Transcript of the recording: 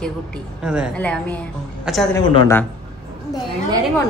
കുട്ടി. അതെ. അല്ലേ അമ്മയെ? അച്ഛാ അതിനെ കൊണ്ടുപോണ്ട. എല്ലാരും.